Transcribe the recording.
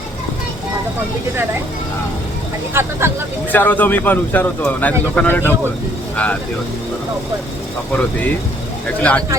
माझा कॉम्पिटिटर आहे आणि आता चांगला मित्र. हुशार होतो मी पण, हुशार होतो, नाही तर लोकांना ढब. हा, ते होती. टॉपर. टॉपर होती ॲक्च्युली. आठवी.